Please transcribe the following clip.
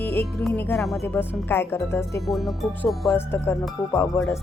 एक गृहिणी घरामध्ये बसून काय करत असते? बोलणं खूप सोपं असतं, करणं खूप अवघड असतं.